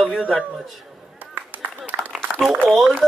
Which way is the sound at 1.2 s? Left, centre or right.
Right.